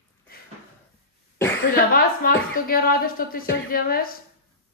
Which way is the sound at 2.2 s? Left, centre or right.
Left.